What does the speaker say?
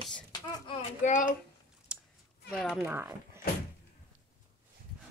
Uh-uh, girl. But I'm not.